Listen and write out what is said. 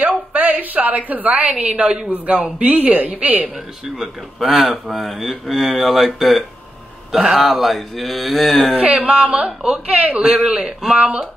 Your face, shot it, cause I ain't even know you was gonna be here. You feel me? Hey, she looking fine, fine. You feel me? I like that. The highlights, yeah. Okay, mama. Okay, literally, mama.